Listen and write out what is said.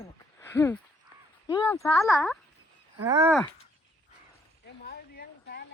ಇವ ಸಾಲ. ಹಾಂ.